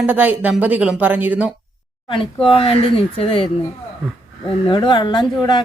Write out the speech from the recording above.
കണ്ടതായി ദമ്പതികളും പറഞ്ഞിരുന്നു. പണിക്ക് പോകാൻ വേണ്ടി നീച്ചതായിരുന്നു. എന്നോട് വെള്ളം.